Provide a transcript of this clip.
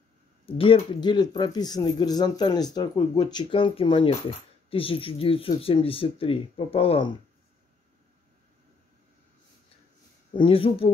Герб делит прописанный горизонтальной строкой год чеканки монеты 1973 пополам. Внизу